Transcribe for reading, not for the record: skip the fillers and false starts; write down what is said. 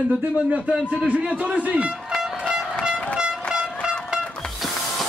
De Damon Mertens et de Julien Tournecy.